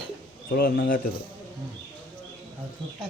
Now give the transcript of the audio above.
ಚಲೋ ಅಂದಂಗೆ ಆತಿದು. ಅದು ಸುಟ್ಟ.